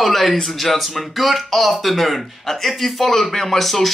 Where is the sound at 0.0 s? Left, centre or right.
Centre.